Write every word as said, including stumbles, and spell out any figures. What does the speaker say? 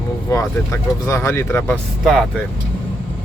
Гальмувати, так взагалі треба стати.